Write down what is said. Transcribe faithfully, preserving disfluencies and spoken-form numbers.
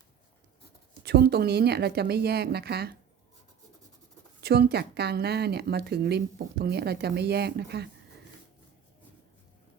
ช่วงตรงนี้เนี่ยเราจะไม่แยกนะคะ ช่วงจากกลางหน้าเนี่ยมาถึงริมปกตรงนี้เราจะไม่แยกนะคะ